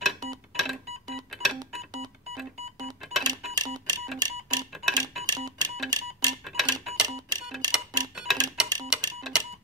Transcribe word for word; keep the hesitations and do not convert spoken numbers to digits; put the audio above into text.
(no speech)